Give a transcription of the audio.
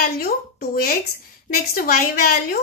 Value 2x, next y value.